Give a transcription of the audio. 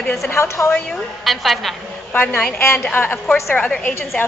And how tall are you? I'm 5'9". 5'9". And of course, there are other agents out